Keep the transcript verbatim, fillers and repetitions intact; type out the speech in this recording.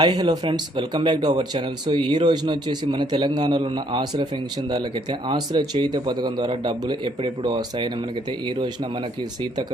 Hi hello friends, welcome back to our channel. So ఈ రోజున వచ్చేసి మన తెలంగాణలో ఉన్న ఆసరా పెన్షన్దారులకైతే ఆసరా చేయూత పథకం ద్వారా డబ్బులు ఎప్పుడెప్పుడు వస్తాయని మనకైతే ఈ రోజున మనకి సీతక్క.